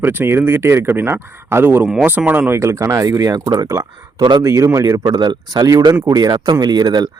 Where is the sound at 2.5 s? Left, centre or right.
Right.